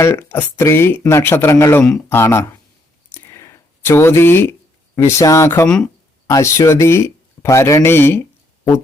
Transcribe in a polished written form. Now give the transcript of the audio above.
സ്ത്രീ നക്ഷത്രങ്ങളും ആണ്. ചോതി, വിശാഖം, അശ്വതി, ഭരണി,